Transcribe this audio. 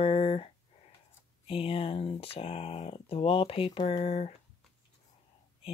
And the wallpaper.